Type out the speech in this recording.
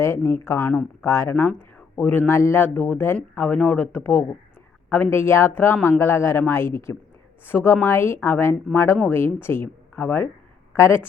നീ കാണും. കാരണം ഒരു നല്ല ദൂതൻ അവനോടൊത്തു പോകും. അവന്റെ യാത്ര മംഗളകരമായിരിക്കും. സുഖമായി അവൻ മടങ്ങുകയും ചെയ്യും. അവൾ കരച്ചിൽ.